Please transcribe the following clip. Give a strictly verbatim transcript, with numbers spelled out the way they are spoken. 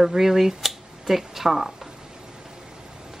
A really thick top.